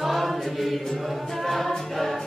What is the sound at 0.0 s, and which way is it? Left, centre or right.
Music, centre.